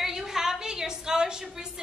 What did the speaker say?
Here you have it, your scholarship recipient.